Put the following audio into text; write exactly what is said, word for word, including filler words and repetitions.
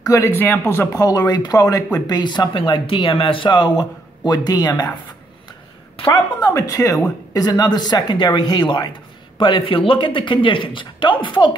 Good examples of polar aprotic would be something like D M S O or D M F. Problem number two is another secondary halide. But if you look at the conditions, don't focus